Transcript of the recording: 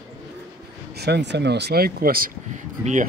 Sen senos laikos bija.